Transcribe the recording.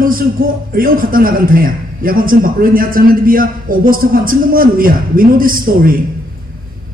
Uko re·ongkatna agantaia. Iako an·ching bakroe niatjana bia obostako an·ching gimikan uia. We know this story.